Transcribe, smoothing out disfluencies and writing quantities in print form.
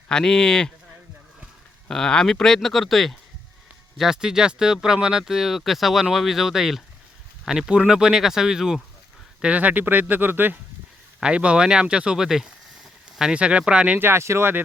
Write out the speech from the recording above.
आणि आम्ही प्रयत्न करतोय जास्तीत जास्त प्रमाणात कसा वनवा विझवता येईल आणि पूर्णपणे कसा विझवू त्याच्यासाठी प्रयत्न करतोय. आई भवानी आमच्यासोबत आहे आणि सगळ्या प्राण्यांचे आशीर्वाद आहेत.